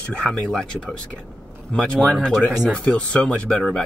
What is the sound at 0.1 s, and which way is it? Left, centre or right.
Speech, centre.